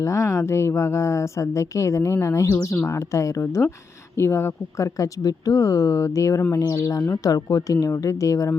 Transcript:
ಆದರೆ ಇವಾಗ ಸದ್ಯಕ್ಕೆ ಇದನ್ನೇ ನಾನು ಯೂಸ್ ಮಾಡ್ತಾ ಇರೋದು. ಇವಾಗ ಕುಕ್ಕರ್ ಕಚ್ಬಿಟ್ಟು ದೇವರ ಮನೆ ಎಲ್ಲನೂ ತೊಳ್ಕೊತೀನಿ ನೋಡಿರಿ. ದೇವರ.